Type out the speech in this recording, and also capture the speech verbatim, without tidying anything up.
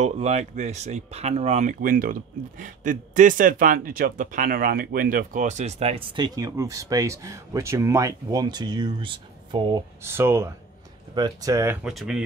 Like this, a panoramic window. The, the disadvantage of the panoramic window, of course, is that it's taking up roof space, which you might want to use for solar, but uh, which we need.